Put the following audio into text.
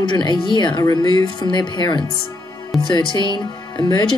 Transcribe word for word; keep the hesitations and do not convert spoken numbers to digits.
A year are removed from their parents. thirteen, emergency.